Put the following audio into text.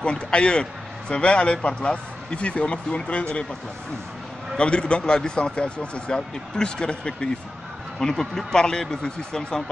Compte qu'ailleurs, c'est 20 élèves par classe. Ici, c'est au maximum 13 élèves par classe. Ça veut dire que donc la distanciation sociale est plus que respectée ici. On ne peut plus parler de ce système sans